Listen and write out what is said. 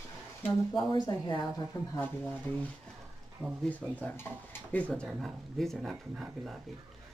Now the flowers I have are from Hobby Lobby. Well, these ones are. These ones are not from Hobby Lobby.